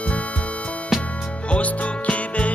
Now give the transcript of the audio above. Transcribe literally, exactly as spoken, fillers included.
Rosto que